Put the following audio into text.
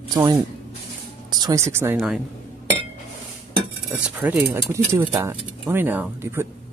It's $26.99. That's pretty. Like, what do you do with that? Let me know. Do you put